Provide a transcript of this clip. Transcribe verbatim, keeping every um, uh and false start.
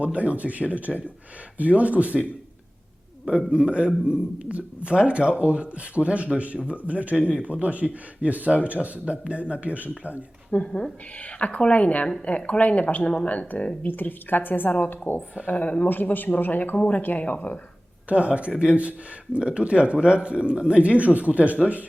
Poddających się leczeniu. W związku z tym walka o skuteczność w leczeniu niepłodności jest cały czas na, na pierwszym planie. Mhm. A kolejne, kolejne ważne momenty, witryfikacja zarodków, możliwość mrożenia komórek jajowych. Tak, więc tutaj akurat największą skuteczność